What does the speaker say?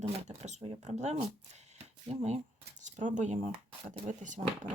Думайте про свою проблему, і ми спробуємо подивитись вам.